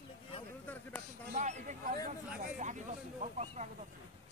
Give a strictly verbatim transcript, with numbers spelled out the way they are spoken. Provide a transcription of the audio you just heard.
না, এটা কি অরিজিনাল সিগন্যাল? আগে দশে, বল পাঁচ আগে দশে।